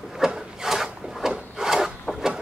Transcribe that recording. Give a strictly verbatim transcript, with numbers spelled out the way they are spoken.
(no speech)